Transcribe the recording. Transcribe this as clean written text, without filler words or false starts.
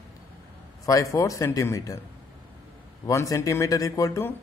54 centimeter. 1 centimeter equal to